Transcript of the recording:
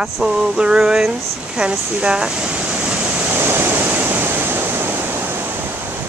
Castle, the ruins, you kind of see that.